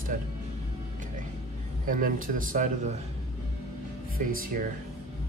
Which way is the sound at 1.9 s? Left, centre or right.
Right.